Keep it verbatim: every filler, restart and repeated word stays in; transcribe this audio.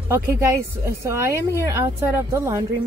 Okay guys, so I am here outside of the laundry.